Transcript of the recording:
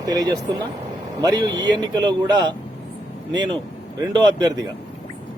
తెలియజేస్తున్నా. మరియు ఈ ఎన్నికలో కూడా నేను రెండో అభ్యర్థిగా.